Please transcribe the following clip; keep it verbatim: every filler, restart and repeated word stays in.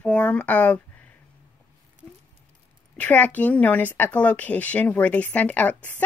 Form of tracking known as echolocation, where they send out